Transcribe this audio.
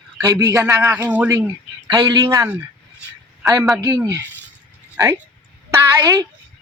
Kaibigan, ang aking huling kahilingan ay maging, ay, tae.